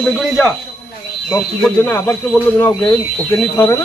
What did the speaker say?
বেগুনি যা। তখন বলছে না, আবার কে বললো যে না, ওকে নিতে হবে না।